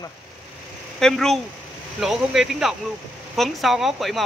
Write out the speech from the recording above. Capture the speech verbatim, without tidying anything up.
Êm ru, nổ không nghe tiếng động luôn. Phấn son ốc bảy màu.